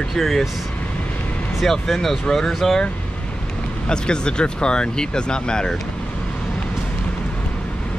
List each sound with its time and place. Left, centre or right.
0.1 s speech: centre
1.6 s speech: centre
3.9 s speech: left